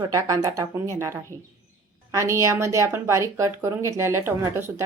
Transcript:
छोटा कांदा टाकून घेणार आहे आणि यामध्ये आपण बारीक कट करून घेतलेला टोमॅटोसुद्धा.